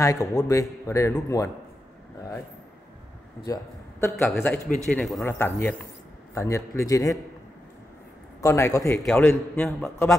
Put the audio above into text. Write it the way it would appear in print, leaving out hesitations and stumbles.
Hai cổng USB và đây là nút nguồn. Đấy. Được chưa? Tất cả cái dãy bên trên này của nó là tản nhiệt lên trên hết. Con này có thể kéo lên nhé các bác.